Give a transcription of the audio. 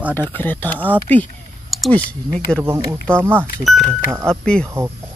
Ada kereta api. Wih, ini gerbang utama si kereta api.